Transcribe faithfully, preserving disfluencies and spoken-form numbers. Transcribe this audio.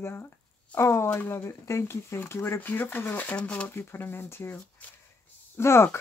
That. Oh, I love it. Thank you, thank you. What a beautiful little envelope you put them into. Look.